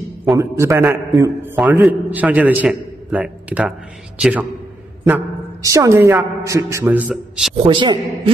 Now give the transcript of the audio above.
我们一般呢用黄绿相间的线来给它接上。那相间压是什么意思？火线。